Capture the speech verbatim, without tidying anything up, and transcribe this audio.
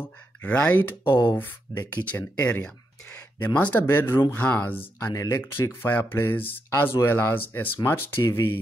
right off the kitchen area. The master bedroom has an electric fireplace as well as a smart T V.